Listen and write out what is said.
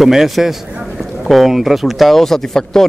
Meses con resultados satisfactorios.